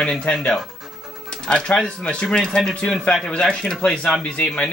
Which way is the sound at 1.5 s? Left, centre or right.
Centre.